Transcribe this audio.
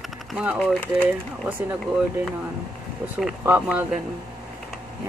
Mga order. Ako kasi nag-order ng ano, suka, mga ganun.